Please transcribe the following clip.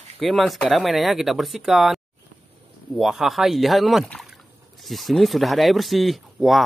Oke teman, sekarang mainannya kita bersihkan. Wah, lihat teman. Di sini sudah ada air bersih. Wah.